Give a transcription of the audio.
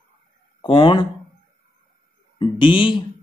कोण डी।